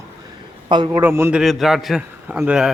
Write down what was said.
அது கூட முந்திரி, திராட்சை, அந்த.